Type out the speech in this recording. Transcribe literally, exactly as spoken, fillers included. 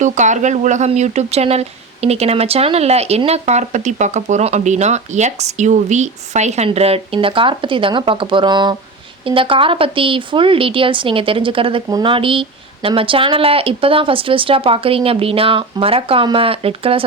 To கார்கள் உலகம் YouTube channel. இன்றைக்கி நம்ம சேனலில் என்ன கார் பற்றி பார்க்க போகிறோம் அப்படின்னா X UV five hundred இந்த கார் பற்றி தாங்க பார்க்க போகிறோம். இந்த காரை பற்றி ஃபுல் டீட்டெயில்ஸ் நீங்கள் தெரிஞ்சுக்கிறதுக்கு முன்னாடி நம்ம சேனலை இப்போ தான் ஃபஸ்ட் ஃபஸ்ட்டாக பார்க்குறீங்க அப்படின்னா மறக்காமல் ரெட் கலர்.